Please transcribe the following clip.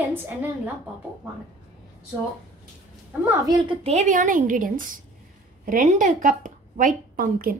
என்னென்னலாம் பார்ப்போம் வாங்க. ஸோ நம்ம அவியலுக்கு தேவையான ingredients 2 cup white pumpkin.